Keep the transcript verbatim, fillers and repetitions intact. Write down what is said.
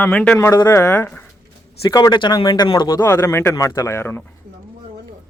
Maintain ಮಾಡಿದ್ರೆ ಸಿಕ್ಕಾಪಟ್ಟೆ ಚೆನ್ನಾಗಿ ಮೇಂಟೈನ್ ಮಾಡ್ಬೋದು, ಆದರೆ ಮೇಂಟೈನ್ ಮಾಡ್ತಾಯಿಲ್ಲ ಯಾರೂ. Number one.